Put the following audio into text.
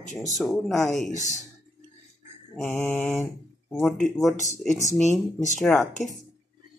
So nice. And what's its name, Mr. Akif?